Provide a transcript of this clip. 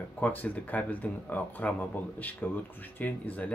Коаксиалды кабельдің құрамы бұл ішкі өткізгіштен, изоляция.